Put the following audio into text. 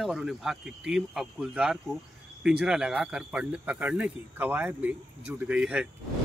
और वन विभाग की टीम अब गुलदार को पिंजरा लगाकर पकड़ने की कवायद में जुट गई है।